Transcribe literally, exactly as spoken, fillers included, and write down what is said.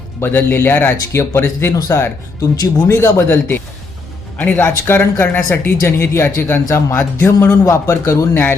बदललेल्या राजकीय परिस्थितीनुसार तुमची भूमिका बदलते आणि राजकारण करण्यासाठी जनहित याचिकांचा माध्यम म्हणून वापर करून न्यायालयात.